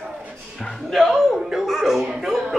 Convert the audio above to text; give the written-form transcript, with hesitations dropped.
No, no, no, no, no.